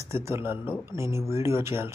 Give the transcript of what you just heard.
పరిస్థితులలో నేను ఈ వీడియో చేయాల్సి.